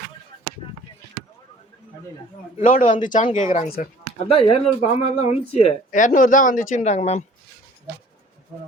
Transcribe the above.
Load வந்துச்சான்னு கேட்குறாங்க sir. அதான் 200 palm oil தான் வந்துச்சு. 200 தான் வந்துச்சுன்றாங்க மேம்.